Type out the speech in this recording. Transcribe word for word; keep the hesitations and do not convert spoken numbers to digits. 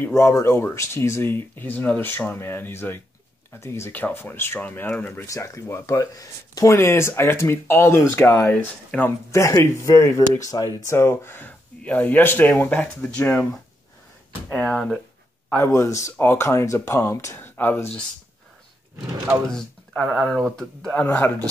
Robert Oberst. He's a he's another strongman. He's like, I think he's a California strongman. I don't remember exactly what. But point is, I got to meet all those guys, and I'm very, very, very excited. So uh, yesterday I went back to the gym, and I was all kinds of pumped. I was just, I was, I don't, I don't know what the, I don't know how to